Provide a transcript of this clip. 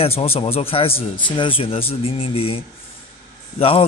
从什么时候开始？现在是选择是000，然后。